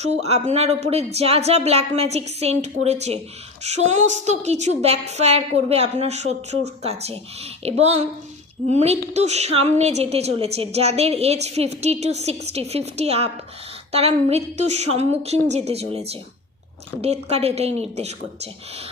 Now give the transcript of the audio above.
আপনার ওপরে যা যা black magic send করেছে সমস্ত কিছু ব্যাকফায়ার করবে আপনার শত্রুর কাছে এবং মৃত্যুর সামনে যেতে চলেছে। যাদের age 50 to 60, 50 up, তারা মৃত্যুর সম্মুখীন যেতে চলেছে। ডেথ কার্ড এটাই নির্দেশ করছে।